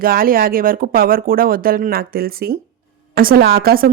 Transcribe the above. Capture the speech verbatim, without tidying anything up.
గాలి ఆగే వరకు పవర్ కూడా వదలరు నాకు తెలిసి. అసలు ఆకాశం.